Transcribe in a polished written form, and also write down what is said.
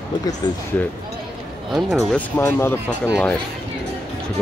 Look at this shit. I'm gonna risk my motherfucking life to go.